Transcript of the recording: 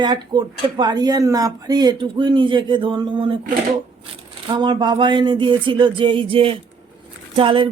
Add করতে পারি আর না পারি, এটুকুই নিজেকে ধন্য মনে করব। আমার বাবা এনে দিয়েছিল যে এই যে চালের।